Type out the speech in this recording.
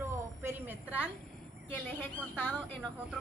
Perimetral que les he contado en los otros.